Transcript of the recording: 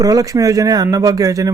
Gruhalakshmi Yojana, Annabhagya Yojana.